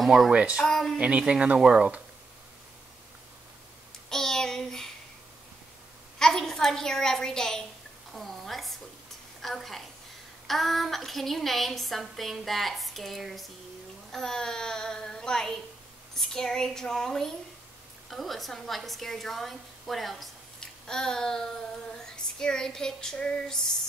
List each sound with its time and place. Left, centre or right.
0.0 s speech: centre
0.3 s speech: right
0.7 s a woman's voice: centre
0.9 s speech: centre
4.1 s child singing: centre
6.1 s a woman's voice: centre
8.1 s a sound: centre
9.4 s a woman's voice: centre
14.1 s a sound: centre
18.1 s a woman's voice: centre
20.6 s a sound: centre